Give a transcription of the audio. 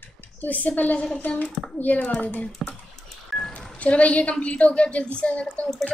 तो इससे पहले ऐसा करते हैं हम ये लगा देते हैं। चलो भाई ये कंप्लीट हो गया। अब जल्दी से ऐसा करते हैं ऊपर।